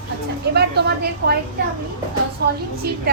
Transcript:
আচ্ছা, এবার তোমাদের কয়েকটা আমি সলিড সিল্ক।